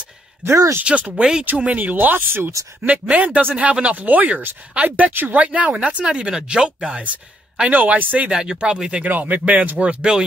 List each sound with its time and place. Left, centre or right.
0.8 s speech: right
2.9 s speech: right
8.3 s speech: centre
9.0 s speech: right